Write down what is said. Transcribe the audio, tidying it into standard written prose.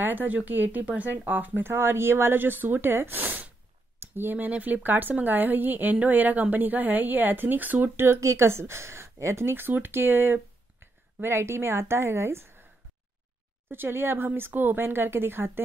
था जो कि 80% ऑफ में था। और ये वाला जो सूट है ये मैंने फ्लिपकार्ट से मंगाया है। ये Indo era company का है। ये एथनिक सूट के वैरायटी में आता है गाइस। तो चलिए अब हम इसको ओपन करके दिखाते।